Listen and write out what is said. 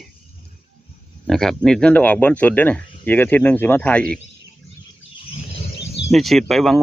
นะครับ นี่ท่านได้ออกบนสุดเด้อเนี่ยอีกอาทิตย์หนึ่งสิมาทายอีก นี่ฉีดไปวัง